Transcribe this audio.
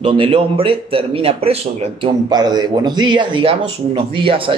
Donde el hombre termina preso durante un par de buenos días, digamos, unos días.